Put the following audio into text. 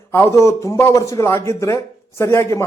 ಅದು ತುಂಬಾ ವರ್ಷಗಳಾಗಿದ್ರೆ ಸರಿಯಾಗಿ.